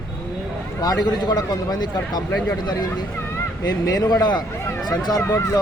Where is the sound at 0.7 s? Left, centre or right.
Left.